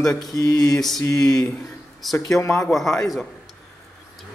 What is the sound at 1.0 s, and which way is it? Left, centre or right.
Speech, left.